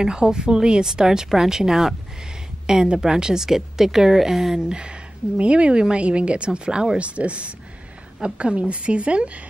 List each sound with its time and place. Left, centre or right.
0.0 s a woman's voice: right
4.6 s a woman's voice: right
7.0 s a woman's voice: right